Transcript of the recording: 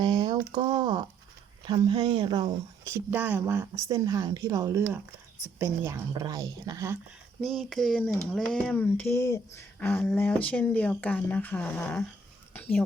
แล้วก็ ทำให้เราคิดได้ว่าเส้นทางที่เราเลือกจะเป็นอย่างไรนะคะ นี่คือหนึ่งเล่มที่อ่านแล้วเช่นเดียวกันนะคะ มี